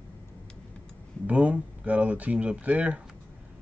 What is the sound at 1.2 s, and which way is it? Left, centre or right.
Speech, centre.